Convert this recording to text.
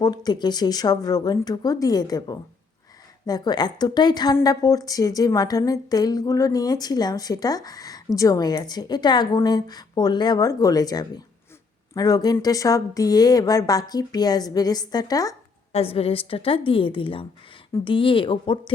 ওপর থেকে সেই সব রোগনটুকু দিয়ে দেব। দেখো এতটাই ঠান্ডা পড়ছে যে মাটনের তেলগুলো নিয়েছিলাম সেটা জমে গেছে, এটা আগুনে পড়লে আবার গলে যাবে। রোগেনটা সব দিয়ে এবার বাকি পেঁয়াজ বেরেস্তাটা দিয়ে দিলাম। দিয়ে ওপর।